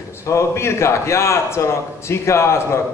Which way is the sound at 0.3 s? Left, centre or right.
Left.